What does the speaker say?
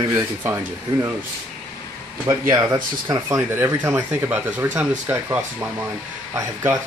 Maybe they can find you. Who knows? But yeah, that's just kind of funny that every time I think about this, every time this guy crosses my mind, I have got